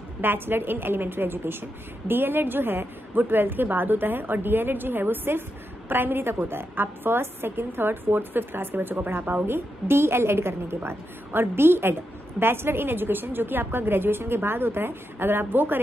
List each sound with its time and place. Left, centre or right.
0.2 s a woman's voice: right